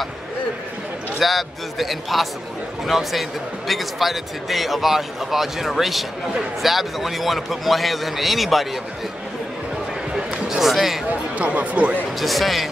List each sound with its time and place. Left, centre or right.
1.2 s speech: centre
10.6 s speech: centre
11.1 s speech: right
12.2 s speech: centre